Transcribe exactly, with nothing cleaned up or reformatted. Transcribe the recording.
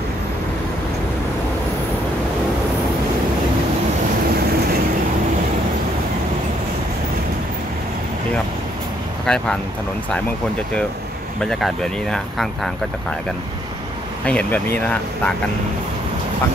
นี่ครับ ถ้าใครผ่านถนนสายเมืองพลจะเจอบรรยากาศแบบนี้นะฮะข้างทางก็จะขายกัน ให้เห็นแบบนี้นะฮะตากกัน ตั้ง